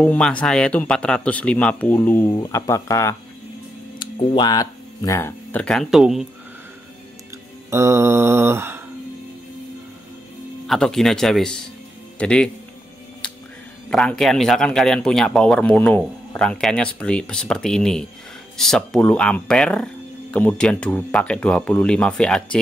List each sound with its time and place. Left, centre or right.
0.0 s a man's voice: centre
7.7 s mantra: centre
10.7 s a man's voice: centre
13.2 s music: centre
13.8 s a man's voice: centre